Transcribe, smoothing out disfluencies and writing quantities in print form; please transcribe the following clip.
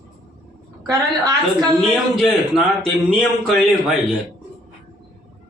कारण तर आजकाल नियम जे आहेत ना, ते नियम कळले पाहिजेत.